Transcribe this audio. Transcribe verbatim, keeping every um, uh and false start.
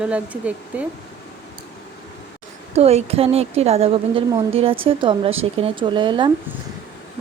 লাগছে দেখতে। তো এইখানে একটি রাধা গোবিন্দের মন্দির আছে, তো আমরা সেখানে চলে এলাম।